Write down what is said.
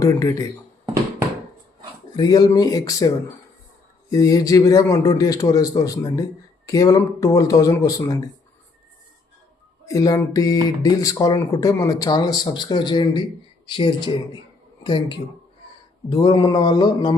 28. Realme X7, ఇది 8 GB RAM, 128 స్టోరేజ్తో వస్తుందండి. కేవలం 12,000కి వస్తుందండి. ఇలాంటి డీల్స్ కావాలనుకుంటే మన ఛానల్ సబ్స్క్రైబ్ చేయండి, షేర్ చేయండి. Thank you. దూరం ఉన్న వాళ్ళు.